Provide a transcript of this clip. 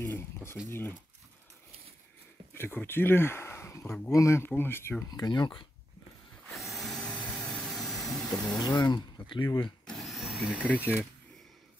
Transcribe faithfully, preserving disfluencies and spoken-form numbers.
Посадили, прикрутили прогоны полностью, конек. Продолжаем отливы, перекрытие.